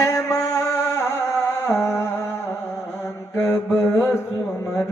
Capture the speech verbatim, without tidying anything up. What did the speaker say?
मेहमान कब सुमर।